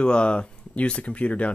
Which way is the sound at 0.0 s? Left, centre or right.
Left.